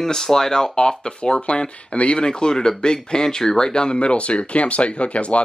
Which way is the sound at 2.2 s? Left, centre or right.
Left.